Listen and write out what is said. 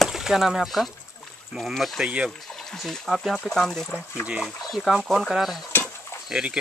क्या नाम है आपका? मोहम्मद तैयब। जी, आप यहाँ पे काम देख रहे हैं? जी। ये काम कौन करा रहा है?